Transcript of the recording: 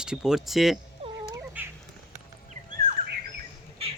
বৃষ্টি পড়ছে।